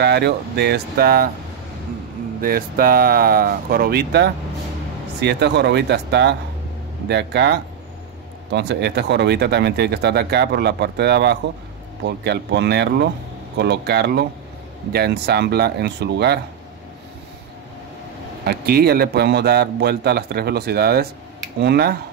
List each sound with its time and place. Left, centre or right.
0.0 s speech: right
2.4 s speech: right
18.4 s speech: right